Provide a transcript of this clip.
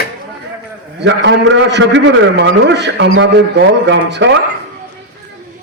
যে আমরা সখীপুরের মানুষ, আমাদের দল গামছা।